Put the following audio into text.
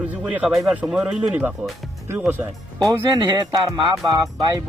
রুজি করি খাবাইবার সময় রইল নি বাপর? তুই কছাইন। অউ যেন হে তার মা বাপ, ভাই।